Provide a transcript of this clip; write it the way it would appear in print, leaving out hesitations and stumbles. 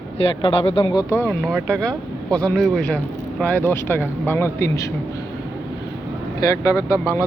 এই একটা ডাবের দাম কত? 9 টাকা 95 পয়সা, প্রায় 10 টাকা, বাংলার 300। এক ডাবের দাম বাংলা।